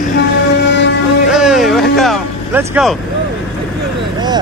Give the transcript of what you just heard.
Hey, welcome. Let's go.